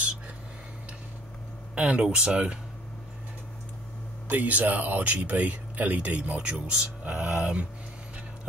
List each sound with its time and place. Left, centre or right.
1.8 s speech: right
4.3 s speech: right
6.7 s speech: right